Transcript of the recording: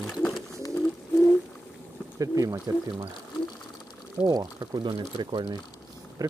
Терпимо, терпимо. О, какой домик прикольный.